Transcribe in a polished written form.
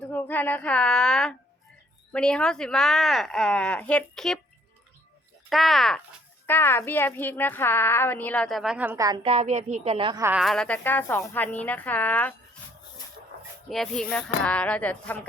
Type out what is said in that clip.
ทุกๆท่านนะคะ วันนี้เฮาสิมา เฮ็ดคลิป กล้าเบี้ยพริกนะคะ วันนี้เราจะมาทำการกล้าเบี้ยพริกกันนะคะ เราจะกล้า2,000นี้นะคะ เบี้ยพริกนะคะ เราจะทำ